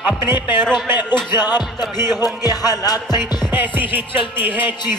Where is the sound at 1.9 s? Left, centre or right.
Right.